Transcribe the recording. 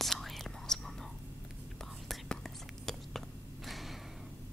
Sens réellement en ce moment? J'ai pas envie de répondre à cette question.